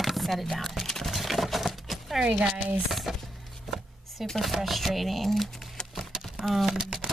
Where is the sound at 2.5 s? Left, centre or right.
Right.